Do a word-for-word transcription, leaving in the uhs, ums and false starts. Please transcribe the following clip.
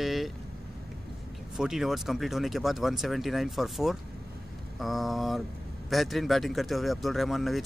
Fourteen overs complete होने के बाद one seventy nine for four और बेहतरीन बैटिंग करते हुए अब्दुल रहमान नवीद।